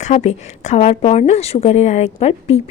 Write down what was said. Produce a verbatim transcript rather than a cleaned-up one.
খাবে। খাওয়ার পর না সুগারের আরেকবার।